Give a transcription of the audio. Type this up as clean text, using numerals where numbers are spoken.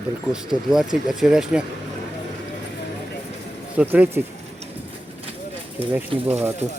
Абрикос 120, а черешня 130. Черешні багато.